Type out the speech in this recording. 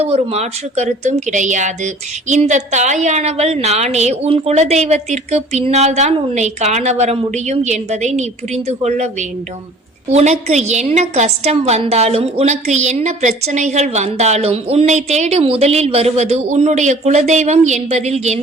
ஒரு மாற்று கருத்தும் கிடையாது. இந்த தாயானவள் நானே உன் குலதெய்வத்திற்கு பின்னால் தான் உன்னை காண வர முடியும் என்பதை நீ புரிந்து கொள்ள வேண்டும். உனக்கு என்ன கஷ்டம் வந்தாலும், உனக்கு என்ன பிரச்சனைகள் வந்தாலும் உன்னை தேடி முதலில் வருவது உன்னுடைய குலதெய்வம் என்பதில் எந்த